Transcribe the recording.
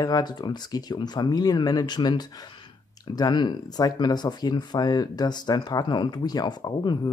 Verheiratet und es geht hier um Familienmanagement, dann zeigt mir das auf jeden Fall, dass dein Partner und du hier auf Augenhöhe